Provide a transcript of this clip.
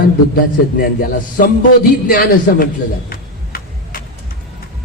बुद्धाचं ज्ञान, ज्याला संबोधी ज्ञान असं म्हटलं जातं.